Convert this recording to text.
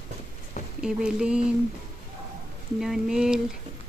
Evelyn, Nonel.